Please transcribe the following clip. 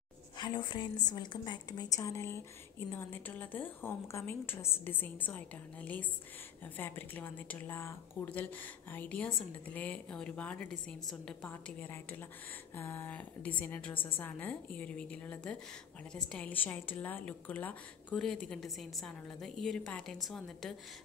Hello friends, welcome back to my channel. ഇന്ന് വന്നിട്ടുള്ളത് home coming dress ഡിസൈൻസുമായിട്ടാണ്. Lace ഫാബ്രിക്കിൽ വന്നിട്ടുള്ള കൂടുതൽ ഐഡിയാസ് ഉണ്ട്. ഇതിൽ ഒരുപാട് ഡിസൈൻസ് ഉണ്ട്. പാർട്ടി വെയർ ആയിട്ടുള്ള ഡിസൈനർ ഡ്രസ്സസ്സാണ് ഈ ഒരു വീഡിയോയിലുള്ളത്. വളരെ സ്റ്റൈലിഷ് ആയിട്ടുള്ള ലുക്കുള്ള കുറേയധികം ഡിസൈൻസാണുള്ളത്. ഈ ഒരു പാറ്റേൺസ് വന്നിട്ട്